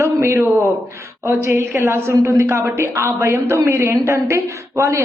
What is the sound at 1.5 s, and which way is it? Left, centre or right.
A woman's voice, right.